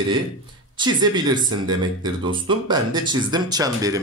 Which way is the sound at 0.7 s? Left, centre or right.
Centre.